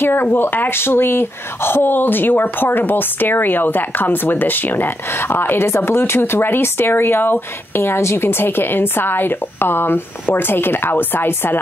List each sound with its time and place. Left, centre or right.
0.0 s speech: left
5.9 s speech: left